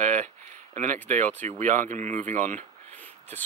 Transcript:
In the next day or two, we are going to be moving on to